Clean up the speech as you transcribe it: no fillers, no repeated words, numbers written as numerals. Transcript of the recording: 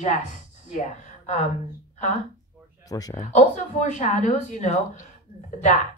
Suggests. Yeah. Huh? Foreshadow. Also foreshadows, you know, that.